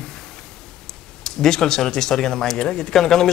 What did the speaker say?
Δύσκολες ερωτήσεις τώρα για ένα μάγειρα, γιατί κανονικά νομίζω.